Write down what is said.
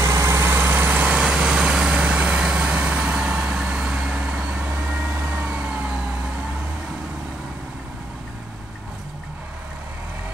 (no speech)